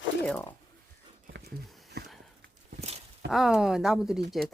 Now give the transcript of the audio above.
그래요. 아, 나무들이 이제.